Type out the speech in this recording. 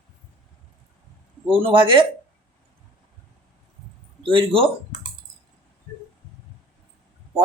গৌণ ভাগের দৈর্ঘ্য।